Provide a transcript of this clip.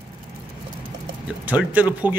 절대로 포기.